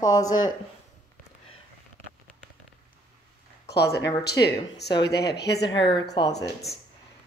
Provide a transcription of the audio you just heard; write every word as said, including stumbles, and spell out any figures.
Closet. Closet number two. So they have his and her closets.